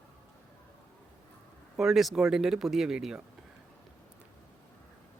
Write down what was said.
Old is ഗോൾഡിന്റെ ഒരു പുതിയ വീഡിയോ.